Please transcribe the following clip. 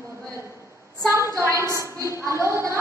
Movable. Some joints will allow the